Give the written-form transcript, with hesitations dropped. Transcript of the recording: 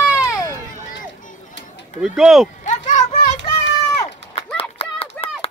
Here we go. Let's go, Bryson! Let's go, Bryson!